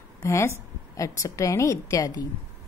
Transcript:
भैंस, एटसेट्रा यानी इत्यादि।